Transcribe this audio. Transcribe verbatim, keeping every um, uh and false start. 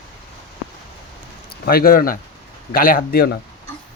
ভয় করো না, গালে হাত দিও না।